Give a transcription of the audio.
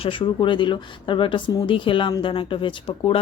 শুরু করে দিল। তারপর একটা স্মুদি খেলাম, দেন একটা ভেজ পাকোড়া।